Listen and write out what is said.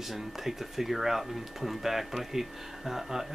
And take the figure out and put them back. But I hate.